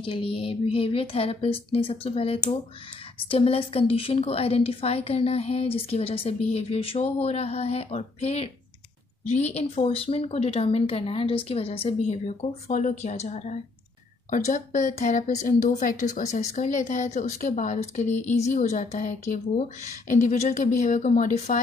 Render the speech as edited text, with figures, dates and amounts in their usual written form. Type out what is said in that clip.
के लिए behaviour therapist ने सबसे पहले तो स्टिमुलस कंडीशन को आइडेंटिफाई करना है जिसकी वजह से बिहेवियर शो हो रहा है, और फिर रीइंफोर्समेंट को डिटरमिन करना है जिसकी वजह से बिहेवियर को फॉलो किया जा रहा है। और जब थेरेपिस्ट इन दो फैक्टर्स को असेस कर लेता है तो उसके बाद उसके लिए ईजी हो जाता है कि वो इंडिविजुअल के बिहेवियर को मॉडिफाई।